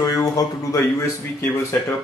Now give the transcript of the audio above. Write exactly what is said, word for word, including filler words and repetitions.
Show you how to do the U S B cable setup.